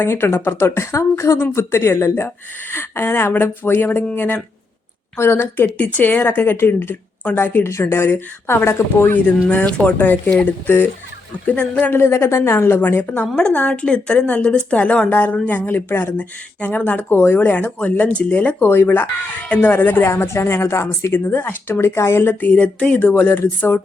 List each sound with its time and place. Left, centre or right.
0.0 s speech: left
9.2 s speech: left
11.9 s speech: left
13.2 s speech: centre
13.5 s speech: left
21.3 s speech: left